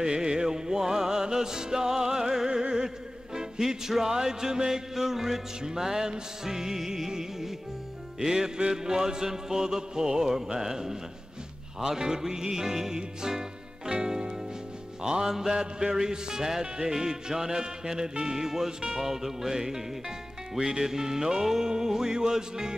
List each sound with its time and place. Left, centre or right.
0.0 s music: right
2.6 s a sound: right
3.3 s music: centre